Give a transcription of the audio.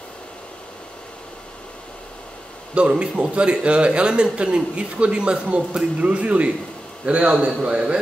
Dobro, mi smo u stvari elementarnim ishodima smo pridružili realne brojeve.